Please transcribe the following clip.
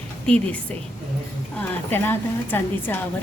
ती दिसते. त्यांना आता चांदीचा आवर.